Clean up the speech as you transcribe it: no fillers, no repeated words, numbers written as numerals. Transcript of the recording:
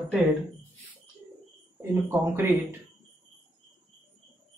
In concrete.